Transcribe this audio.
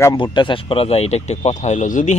আগাম ভুট্টা চাষ করা যায়, এটা একটা কথা হলো। যদি।